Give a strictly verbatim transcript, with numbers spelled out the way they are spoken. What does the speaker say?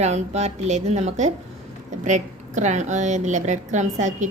Brown പാർട്ടിലേത് നമുക്ക് bread ക്ര ഇതില്ല bread crumbs ആക്കി.